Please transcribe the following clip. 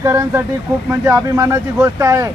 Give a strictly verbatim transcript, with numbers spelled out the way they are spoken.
शेतकऱ्यांसाठी खूप म्हणजे अभिमानाची गोष्ट आहे.